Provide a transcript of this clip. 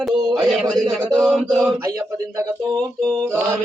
అయ్యప్ప దిందక తోం తోం. అయ్యప్ప దిందక తోం తోం. స్వామి.